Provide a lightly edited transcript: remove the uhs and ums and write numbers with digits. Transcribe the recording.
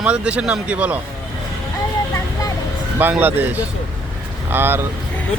আমাদের দেশের নাম কি বলো? বাংলাদেশ। আর।